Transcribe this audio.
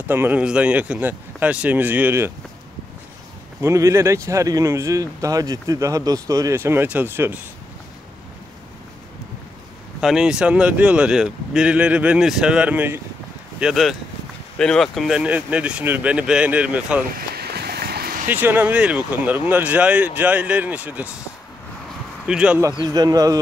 Damarımızdan yakın, her şeyimizi görüyor. Bunu bilerek her günümüzü daha ciddi, daha dosdoğru yaşamaya çalışıyoruz. Hani insanlar diyorlar ya, birileri beni sever mi ya da benim hakkımda ne düşünür, beni beğenir mi falan. Hiç önemli değil bu konular. Bunlar cahillerin işidir. Yüce Allah bizden razı